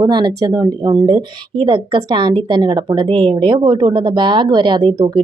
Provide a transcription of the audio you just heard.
നനച്ചത് ഉണ്ട്. ഇതൊക്കെ സ്റ്റാൻഡിൽ തന്നെ കിടപ്പുണ്ട്. അത് എവിടെയോ പോയിട്ട് കൊണ്ടുവന്ന ബാഗ് വരെ അതിൽ തൂക്കി.